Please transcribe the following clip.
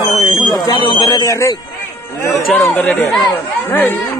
వచ్చారు వెంకటరెడ్డి గారు, వచ్చారు వెంకటరెడ్డి గారు.